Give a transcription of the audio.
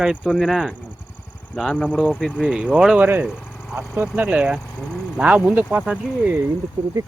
ಇತ್ತು ಒಂದಿನ. ನಾನು ನಮ್ಮ ಹುಡುಗ ಹೋಗ್ತಿದ್ವಿ 7:30 ಅಷ್ಟೊತ್ತಿನಾಗಲೇ. ನಾವು ಮುಂದಕ್ಕೆ ಪಾಸ್ ಆದ್ವಿ, ಹಿಂದಕ್ಕೆ ತಿರುಗಿ.